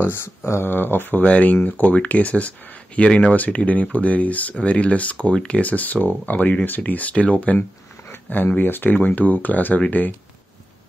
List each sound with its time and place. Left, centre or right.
0.0 s speech: left
1.2 s speech: left
5.1 s speech: centre
5.6 s speech: left